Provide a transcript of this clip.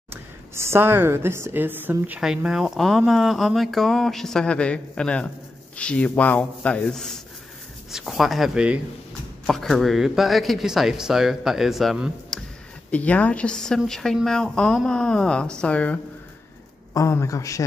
So this is some chainmail armor. Oh my gosh, it's so heavy, isn't it? Gee, wow, that is, it's quite heavy. Buckaroo, but it keeps you safe. So that is, yeah, just some chainmail armor. So, oh my gosh, yeah.